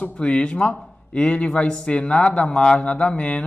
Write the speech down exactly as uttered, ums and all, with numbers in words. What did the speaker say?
Prisma, ele vai ser nada mais, nada menos.